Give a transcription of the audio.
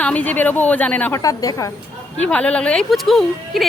আমি যে বেরোবো ও জানে না, হঠাৎ দেখা, কি ভালো লাগলো। এই পুচকু, কি রে?